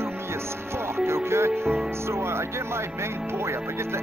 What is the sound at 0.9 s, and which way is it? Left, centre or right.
Speech, right.